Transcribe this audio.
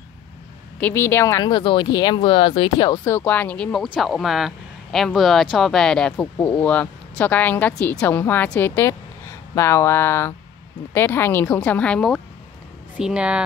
Cái video ngắn vừa rồi thì em vừa giới thiệu sơ qua những cái mẫu chậu mà em vừa cho về để phục vụ cho các anh các chị trồng hoa chơi Tết vào Tết 2021. Xin.